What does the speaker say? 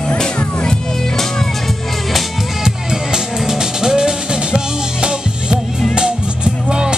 Well, some folks say that he's too old.